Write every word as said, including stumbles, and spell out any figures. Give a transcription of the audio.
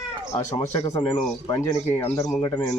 ఆ సమస్య కోసం నేను పనిచేయడానికి అందరి ముంగట నేను.